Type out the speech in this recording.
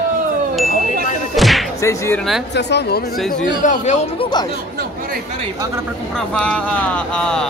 Vocês viram, né? Isso é só nome, Vocês viram. Davi é o homem do gás. Não, peraí. Agora pra comprovar a